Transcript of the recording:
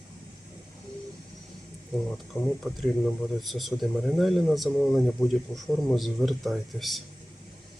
От, кому потрібно будуть сосуди Марінелі на замовлення, будь-яку форму, звертайтесь.